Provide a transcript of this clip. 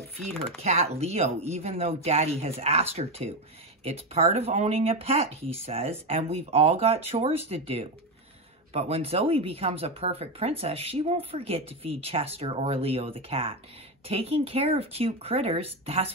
Feed her cat Leo, even though Daddy has asked her to. It's part of owning a pet, he says, and we've all got chores to do. But when Zoe becomes a perfect princess, she won't forget to feed Chester or Leo the cat. Taking care of cute critters, that's